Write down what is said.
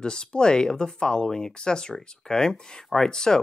Display of the following accessories, okay? All right, so